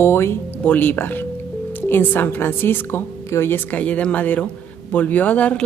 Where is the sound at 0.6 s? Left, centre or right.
Left.